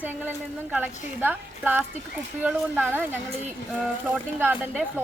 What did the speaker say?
ങ്ങളിൽ നിന്നും കളക്ട് ചെയ്ത പ്ലാസ്റ്റിക് കുപ്പികൾ കൊണ്ടാണ് ഞങ്ങൾ ഈ ഫ്ലോട്ടിംഗ് ഗാർഡന്റെ.